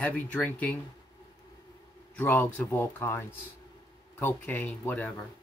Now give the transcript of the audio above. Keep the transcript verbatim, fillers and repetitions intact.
Heavy drinking, drugs of all kinds, cocaine, whatever.